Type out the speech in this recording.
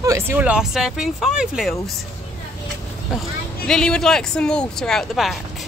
Oh, it's your last day of being 5, Lils. Oh, Lily would like some water out the back.